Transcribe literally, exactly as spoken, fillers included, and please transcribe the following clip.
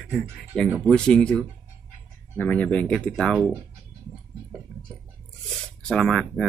Yang nggak pusing tuh, namanya bengkel kita tahu. Selama.